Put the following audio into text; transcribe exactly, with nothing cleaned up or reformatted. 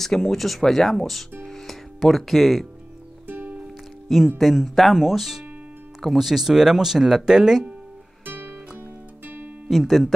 Es que muchos fallamos porque intentamos, como si estuviéramos en la tele, intentamos.